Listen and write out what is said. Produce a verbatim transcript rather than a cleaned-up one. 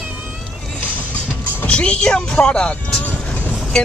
G M product.